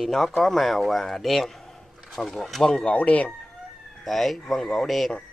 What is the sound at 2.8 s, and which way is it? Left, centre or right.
Speech, left.